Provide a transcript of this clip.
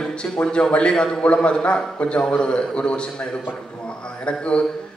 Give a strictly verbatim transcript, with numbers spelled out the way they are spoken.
இருந்துச்சு. கொஞ்சம் வள்ளிகாந்த் மூலமாக அதுனா கொஞ்சம் ஒரு ஒரு ஒரு சின்ன இது பண்ணிவிடுவோம். எனக்கு.